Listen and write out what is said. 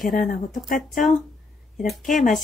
계란하고 똑같죠? 이렇게 맛있게.